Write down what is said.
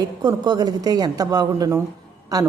కొనుక్కోగలిగితే ఎంత బాగుండును.